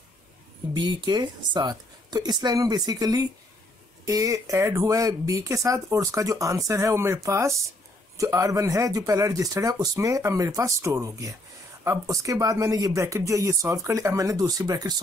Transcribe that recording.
B के साथ। तो इस लाइन में बेसिकली ए ऐड हुआ है बी के साथ और उसका जो आंसर है वो मेरे पास जो R1 है, जो पहला रजिस्टर है, उसमें अब मेरे पास स्टोर हो गया। अब उसके बाद मैंने ये ब्रैकेट जो है ये सॉल्व कर लिया। अब मैंने दूसरी ब्रैकेट।